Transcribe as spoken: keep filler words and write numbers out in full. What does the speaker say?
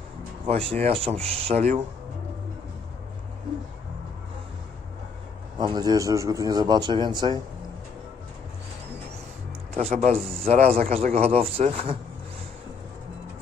Właśnie jastrząb strzelił. Mam nadzieję, że już go tu nie zobaczę więcej. To jest chyba zaraza każdego hodowcy.